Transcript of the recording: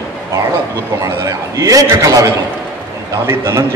ಬಹಳ ಅದ್ಭುತ ಮಾಡಿದ್ದಾರೆ ಅನೇಕ ಕಲಾವಿದರು. ಡಾಲಿ ಧನಂಜಯ.